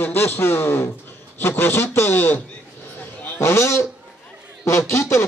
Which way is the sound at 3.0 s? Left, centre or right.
Left.